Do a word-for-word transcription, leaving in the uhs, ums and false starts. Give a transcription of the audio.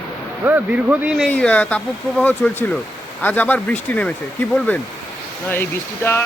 দাদা, দীর্ঘদিন এই আহ, তাপপ্রবাহ চলছিল, আজ আবার বৃষ্টি নেমেছে, কি বলবেন? না, এই বৃষ্টিটা।